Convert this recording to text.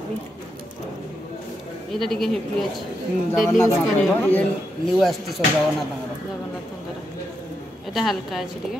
ଏଇଟା ଟିକେ ହେଭି ଅଛି, ଡେଲି ୟୁଜ୍ କରିବାକୁ। ଇଏ ନ୍ୟୁ ଆସିଛି ସବୁ ଜଗନ୍ନାଥଙ୍କର। ଜଗନ୍ନାଥଙ୍କର। ଏଇଟା ହାଲକା ଅଛି ଟିକେ।